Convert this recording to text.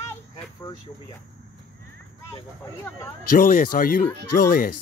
Head first, you'll be out. Okay, we'll find out. Julius, are you Julius?